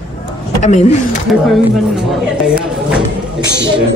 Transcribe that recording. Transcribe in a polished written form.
I'm in.